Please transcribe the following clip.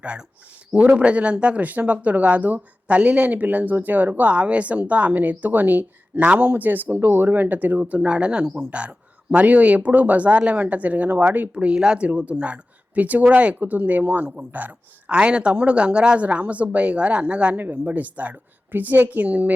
ఊరు ప్రజలంతా కృష్ణ భక్తుడు కాదు, తల్లి లేని పిల్లని చూచే వరకు ఆవేశంతో ఆమెను ఎత్తుకొని నామము చేసుకుంటూ ఊరు వెంట తిరుగుతున్నాడని అనుకుంటారు. మరియు ఎప్పుడూ బజార్ల వెంట తిరిగిన వాడు ఇప్పుడు ఇలా తిరుగుతున్నాడు, పిచ్చి కూడా ఎక్కుతుందేమో అనుకుంటారు. ఆయన తమ్ముడు గంగరాజు రామసుబ్బయ్య గారు అన్నగారిని వెంబడిస్తాడు. పిచ్చి ఎక్కింది.